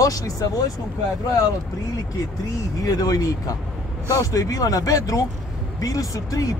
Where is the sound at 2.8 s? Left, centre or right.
Left.